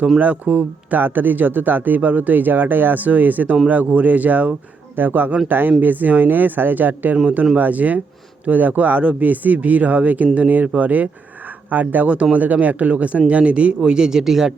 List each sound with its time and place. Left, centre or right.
0.2 s speech: right
0.9 s speech: right
4.9 s speech: right; by 14.5 s centre